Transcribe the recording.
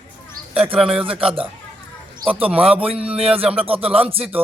এক রান হয়েছে কাদা, কত মা বোন নিয়ে যে আমরা কত লাঞ্ছিত।